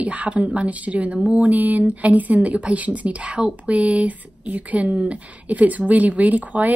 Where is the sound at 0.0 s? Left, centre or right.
Right.